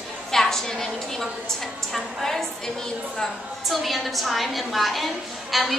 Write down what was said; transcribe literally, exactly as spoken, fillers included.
Fashion, and we came up with te- Tempus. It means um, till the end of time in Latin, and we